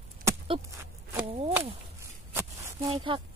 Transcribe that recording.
อึ๊บ โอ้ ใหญ่คัก